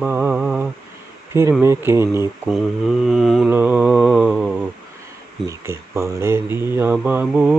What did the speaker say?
फिर मैं के निकूलो, निके पढ़े दिया बाबू।